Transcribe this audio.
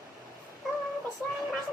Oh, tas yun, mabasa.